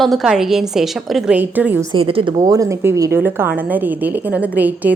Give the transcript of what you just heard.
ഒന്ന് കഴുകിയതിന് ശേഷം ഒരു ഗ്രേറ്റർ യൂസ് ചെയ്തിട്ട് ഇതുപോലെ ഒന്ന് ഇപ്പോൾ ഈ വീഡിയോയിൽ കാണുന്ന രീതിയിൽ ഇങ്ങനെ ഒന്ന് ഗ്രേറ്റ് ചെയ്ത്.